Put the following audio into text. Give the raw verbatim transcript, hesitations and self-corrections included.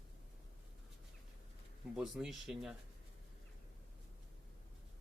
Бо знищення.